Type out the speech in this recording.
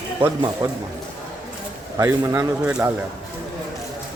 પદમાં પદમાં ભાઈઓમાં નાનો છો એટલે હાલે આપણે.